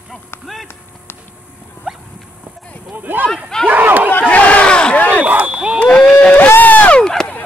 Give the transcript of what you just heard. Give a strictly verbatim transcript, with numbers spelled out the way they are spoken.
Blitz! Whoa! Whoa! Yeah!